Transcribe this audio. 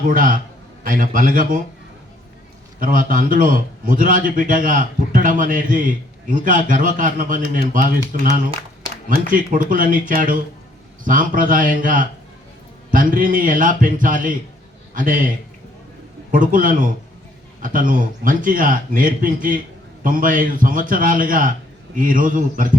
కూడా ఆయన బలగము. తర్వాత అందులో ముదిరాజు బిడ్డగా పుట్టడం అనేది ఇంకా గర్వకారణమని నేను భావిస్తున్నాను. మంచి కొడుకులను ఇచ్చాడు. సాంప్రదాయంగా తండ్రిని ఎలా పెంచాలి అనే కొడుకులను అతను మంచిగా నేర్పించి 95 సంవత్సరాలుగా ఈరోజు బ్రతికి.